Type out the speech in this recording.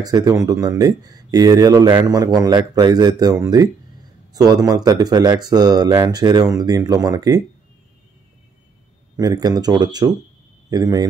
అయితే ఉంటుందండి. ఈ ఏరియాలో ల్యాండ్ మనకి 1 lakh price అయితే ఉంది. సో అది మనకి 35 lakhs land షేరే ఉంది దీంట్లో మనకి. మీరు కింద చూడొచ్చు, ఇది మెయిన్.